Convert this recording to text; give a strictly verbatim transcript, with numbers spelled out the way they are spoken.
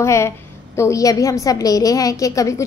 है। तो ये अभी हम सब ले रहे हैं कि कभी कुछ।